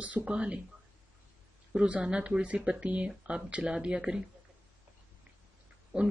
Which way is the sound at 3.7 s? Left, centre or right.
Centre.